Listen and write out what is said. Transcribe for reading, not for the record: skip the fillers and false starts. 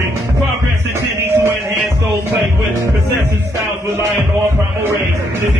Progress intending to enhance those play with possessive styles relying on primal rage.